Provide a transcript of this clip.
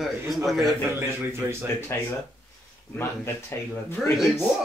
It wasn't like an advert. Literally 3 seconds. The Tailor. Really? Matt the Tailor. Really? What?